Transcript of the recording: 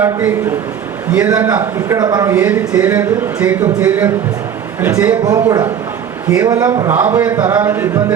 కాబట్టి ఏదన్నా ఇక్కడ మనం ఏది చేయలేదు, చేయలేదు అని చేయబోము కూడా. కేవలం రాబోయే తరాలకు ఇబ్బంది.